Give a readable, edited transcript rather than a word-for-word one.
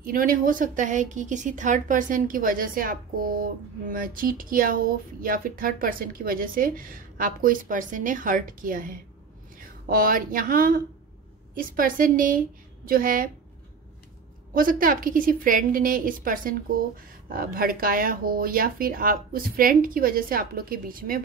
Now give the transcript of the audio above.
इन्होंने हो सकता है कि किसी थर्ड पर्सन की वजह से आपको चीट किया हो या फिर थर्ड पर्सन की वजह से आपको इस पर्सन ने हर्ट किया है। और यहाँ इस पर्सन ने जो है, हो सकता है आपके किसी फ्रेंड ने इस पर्सन को भड़काया हो या फिर आप उस फ्रेंड की वजह से आप लोग के बीच में।